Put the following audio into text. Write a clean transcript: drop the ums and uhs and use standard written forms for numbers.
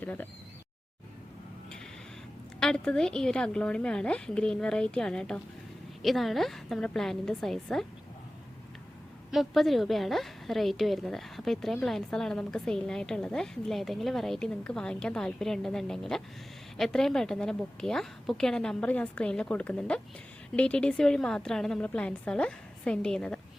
വരുന്നത്. അടുത്തത് ഈ ഒരു അഗ്ലോണിമയാണ്, ഗ്രീൻ വെറൈറ്റി ആണ് കേട്ടോ. ഇതാണ് നമ്മുടെ പ്ലാന്റിന്റെ സൈസ്. 30 രൂപയാണ് റേറ്റ് വരുന്നത്. അപ്പോൾ ഇത്രയും പ്ലാന്റ്സുകളാണ് നമുക്ക് സെയിലിനായിട്ടുള്ളത്. ഇതിലേതെങ്കിലും വെറൈറ്റി നിങ്ങൾക്ക് വാങ്ങിക്കാൻ താല്പര്യം ഉണ്ടെന്നുണ്ടെങ്കിൽ എത്രയും പെട്ടെന്ന് തന്നെ ബുക്ക് ചെയ്യുക. ബുക്ക് ചെയ്യണ നമ്പർ ഞാൻ സ്ക്രീനിൽ കൊടുക്കുന്നുണ്ട്. DTDC വഴി മാത്രമാണ് നമ്മൾ പ്ലാന്റ്സുകൾ സെൻഡ് ചെയ്യുന്നത്.